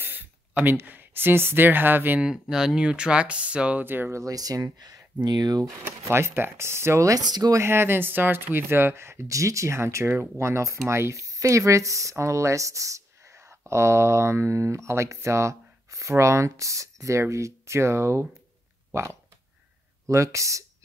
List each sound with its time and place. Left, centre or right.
0.0 s a sound: right
0.8 s speech: right
2.5 s speech: centre
3.8 s speech: right
4.1 s speech: right
5.5 s speech: right
6.0 s speech: right
7.1 s speech: right
7.6 s speech: right
9.3 s speech: right
20.1 s speech: right